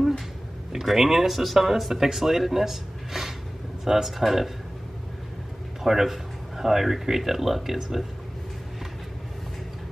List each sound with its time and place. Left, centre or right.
0.7 s speech: centre
5.9 s speech: centre